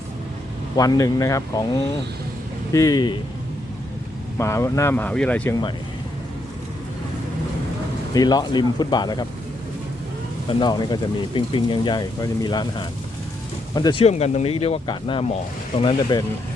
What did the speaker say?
วันหนึ่งนะครับของ ที่ หน้ามหาวิทยาลัยเชียงใหม่ นี่เลาะริมฟุตบาทนะครับ ด้านนอกนี่ก็จะมีปิ้งปิ้งย่างๆก็จะมีร้านอาหาร มันจะเชื่อมกันตรงนี้เรียกว่ากาดหน้าหมอ ตรงนั้นจะเป็น